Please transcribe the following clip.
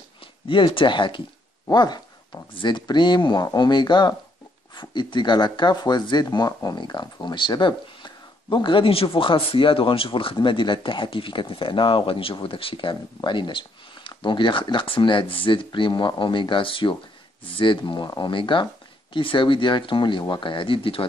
ديال التحاكي، واضح؟ Donc z prime moins oméga est égal à k fois z moins oméga، مفهوم الشباب؟ Donc غادي نشوفوا خاصيات وغنشوفوا الخدمة ديال التحاكي فين كتنفعنا وغادي نشوفوا داكشي كامل، ما عليناش. Donc الا قسمنا هاد z prime moins oméga sur z moins oméga كيساوي directement اللي هو k. هادي ديتو.